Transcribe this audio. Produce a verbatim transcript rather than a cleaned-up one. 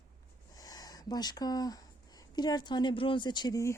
Başka birer tane bronze çeliği.